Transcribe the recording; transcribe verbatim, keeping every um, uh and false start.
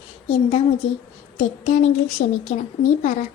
എന്താ മുജി, തെറ്റാണെങ്കിൽ ക്ഷമിക്കണം, നീ പറ.